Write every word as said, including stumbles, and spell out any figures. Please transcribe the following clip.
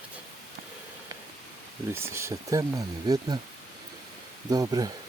В лісі ще темно, не видно добре.